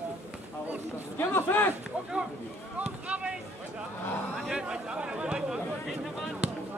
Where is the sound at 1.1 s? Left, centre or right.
Left.